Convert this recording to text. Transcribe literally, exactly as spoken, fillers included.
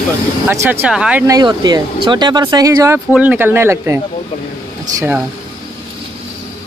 अच्छा अच्छा, हाइट नहीं होती है, छोटे पर से ही जो है फूल निकलने लगते हैं। बहुत बढ़िया। अच्छा।